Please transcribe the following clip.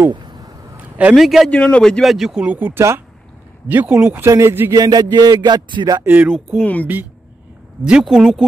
Emigga gino nno bwe giba gikulukuta, gikulukuta ne gigenda gyegattira erukumbi.